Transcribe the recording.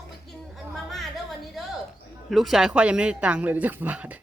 ไปกินอันมาม่าเด้อวันนี้เด้อ ลูกชายค่อยยังไม่ได้ตังค์เลยจากบาท